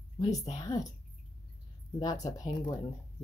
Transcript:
What is that? That's a penguin.